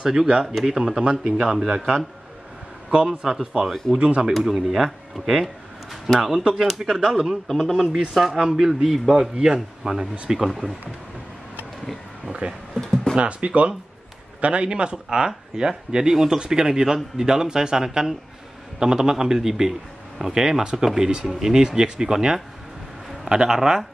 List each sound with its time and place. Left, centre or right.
0.0 s a man's voice: centre
2.9 s a man's voice: centre
3.6 s speech: centre
4.0 s speech: right
4.4 s a man's voice: centre
7.4 s speech: centre
7.7 s a man's voice: centre
8.3 s speech: right
8.5 s a man's voice: centre
9.1 s a man's voice: right
12.3 s a man's voice: right
23.2 s a man's voice: right